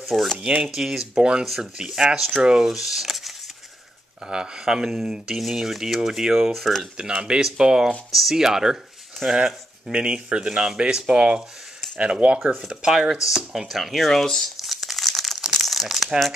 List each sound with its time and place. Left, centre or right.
0.0 s speech: centre
1.8 s speech: centre
2.7 s speech: centre
4.2 s speech: centre
6.5 s speech: centre
7.2 s speech: right
8.1 s speech: centre
9.9 s speech: right
10.5 s speech: centre
10.8 s speech: right
12.6 s speech: centre
14.2 s speech: centre
14.6 s crumpling: centre
15.6 s rattle: centre